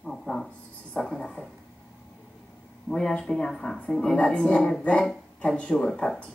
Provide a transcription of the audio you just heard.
En France. C'est ça qu'on a fait. Voyage payé en France. On a tient 24 jours parti.